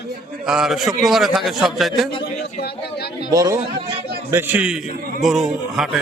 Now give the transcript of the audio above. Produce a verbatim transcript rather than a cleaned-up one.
আর শুক্রবারে থাকে সবচাইতে বড় বেশি গরু হাটে।